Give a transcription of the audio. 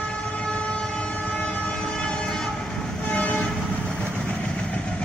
(no speech)